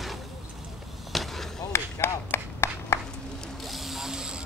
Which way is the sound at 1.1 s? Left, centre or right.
Centre.